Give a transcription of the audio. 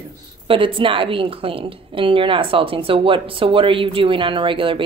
But it's not being cleaned and you're not salting. So what are you doing on a regular basis?